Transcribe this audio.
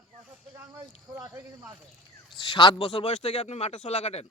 7 বছর বয়স থেকে আপনি মাঠে ছোলা কাটেন?